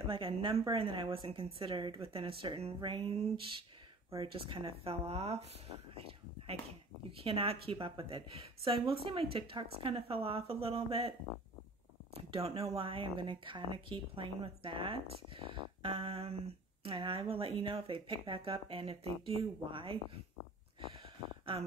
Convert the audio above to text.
Like a number, and then I wasn't considered within a certain range, or it just kind of fell off. You cannot keep up with it. So I will say my TikToks kind of fell off a little bit. Don't know why. I'm going to kind of keep playing with that. And I will let you know if they pick back up and if they do, why.